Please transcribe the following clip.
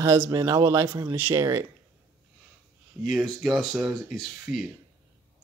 Husband. I would like for him to share it. Yes, God says it's fear.